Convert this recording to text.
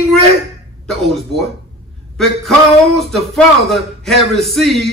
Angry, the oldest boy, because the father had received.